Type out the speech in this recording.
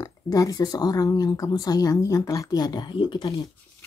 Dari seseorang yang kamu sayangi yang telah tiada. Yuk kita lihat.